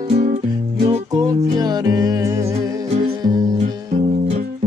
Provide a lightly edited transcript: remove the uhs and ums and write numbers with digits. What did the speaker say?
Yo confiaré.